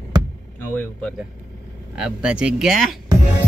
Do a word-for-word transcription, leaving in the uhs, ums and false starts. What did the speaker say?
हाँ, वही ऊपर का। अब बचेगा।